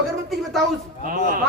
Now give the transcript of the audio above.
અગરબત્તી બતાવું છું.